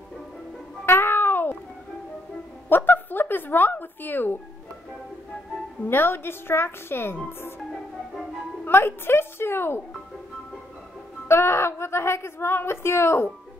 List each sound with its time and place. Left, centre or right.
0.8 s cat: left
2.7 s a woman's voice: left
5.9 s a woman's voice: left
8.6 s a woman's voice: left
11.2 s a woman's voice: left